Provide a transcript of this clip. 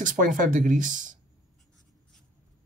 6.5 degrees.